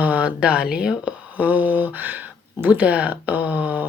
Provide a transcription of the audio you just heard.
Далі буде.